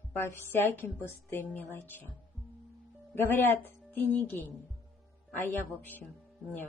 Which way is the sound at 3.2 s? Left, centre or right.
Left.